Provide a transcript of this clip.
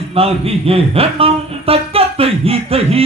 നറിയണം തക്കത്തഹി തഹി.